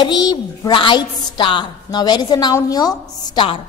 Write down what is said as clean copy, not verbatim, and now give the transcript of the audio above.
Very bright star. Now where is the noun here? Star.